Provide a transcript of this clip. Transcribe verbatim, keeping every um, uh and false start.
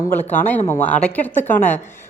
அவங்களுக்கான நம்ம அடைக்கிறதுக்கான.